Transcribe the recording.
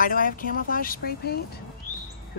Why do I have camouflage spray paint?